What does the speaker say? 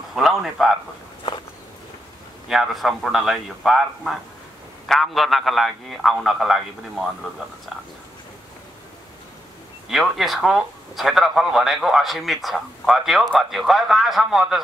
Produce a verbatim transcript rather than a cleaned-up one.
फुलाउने park हो। यहाँहरू सम्पूर्णलाई यो पार्कमा काम गर्नका लागि आउनका लागि पनि म अनुरोध गर्न चाहन्छु। यो यसको क्षेत्रफल भनेको असीमित छ। कति हो कति हो, कहाँसम्म हो त?